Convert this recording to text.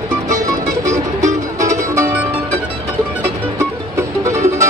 (no speech)